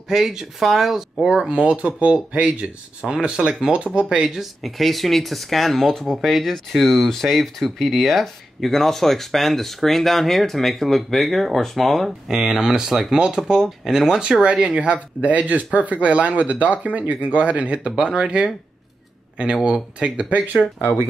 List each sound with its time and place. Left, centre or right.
0.1 s speech: centre
1.7 s speech: right
4.4 s speech: centre
12.3 s speech: centre; by 15.0 s right
15.2 s speech: right